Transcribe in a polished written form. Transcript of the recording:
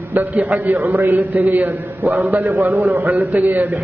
Dadkii xaj iyo cumray la tegayaan. Wa andaliqu, aniguna waxaan la tegayaa.